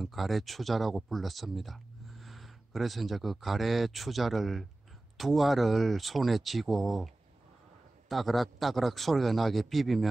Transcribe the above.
가래추자라고 불렀습니다. 그래서 이제 그 가래추자를 두 알을 손에 쥐고 따그락 따그락 소리가 나게 비비면.